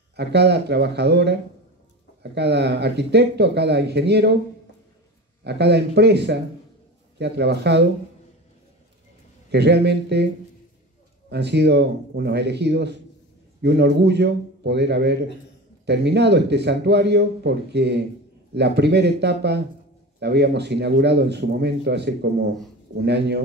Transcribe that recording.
A cada trabajadora, a cada arquitecto, a cada ingeniero, a cada empresa que ha trabajado, que realmente han sido unos elegidos y un orgullo poder haber terminado este santuario, porque la primera etapa la habíamos inaugurado en su momento hace como un año.